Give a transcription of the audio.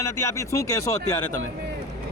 નથી આપી, શું કહેશો અત્યારે તમે?